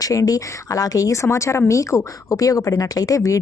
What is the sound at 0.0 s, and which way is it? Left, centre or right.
Speech, left.